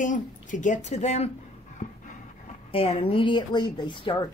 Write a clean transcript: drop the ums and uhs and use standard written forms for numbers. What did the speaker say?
To get to them, and immediately they start.